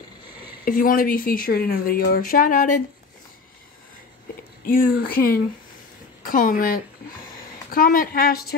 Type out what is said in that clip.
If you want to be featured in a video or shout-outed, you can comment hashtag.